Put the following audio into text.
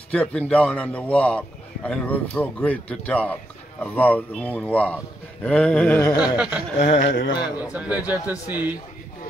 Stepping down on the walk, and it was so great to talk about the moonwalk. Well, it's a pleasure to see.